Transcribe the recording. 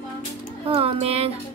Oh man.